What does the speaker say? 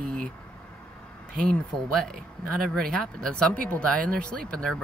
painful way. Not everybody happens. Some people die in their sleep and they're